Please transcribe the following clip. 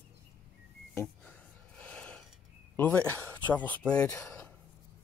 Love it. Travel spade.